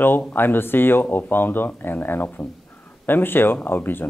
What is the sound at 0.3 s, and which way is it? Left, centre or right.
Speech, left.